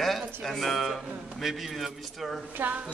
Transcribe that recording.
And maybe Mr.